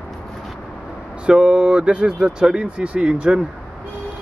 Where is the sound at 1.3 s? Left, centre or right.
Centre.